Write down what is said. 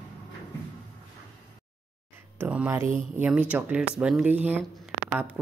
तो हमारी yummy chocolates बन गई हैं। आपको।